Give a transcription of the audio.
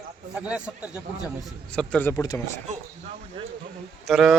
सगळ्या 70च्या पुढच्या म्हशी. 70च्या पुढच्या म्हशी. तर.